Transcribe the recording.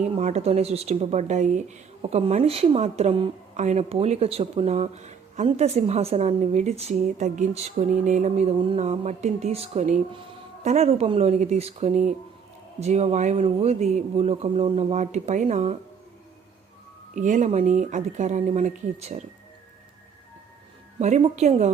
మాటతోనే సృష్టింపబడ్డాయి. ఒక మనిషి మాత్రం ఆయన పోలిక చొప్పున అంత సింహాసనాన్ని విడిచి తగ్గించుకొని నేల మీద ఉన్న మట్టిని తీసుకొని తన రూపంలోనికి తీసుకొని జీవవాయువును ఊది భూలోకంలో ఉన్న వాటిపైన ఏలమని అధికారాన్ని మనకి ఇచ్చారు. మరి ముఖ్యంగా.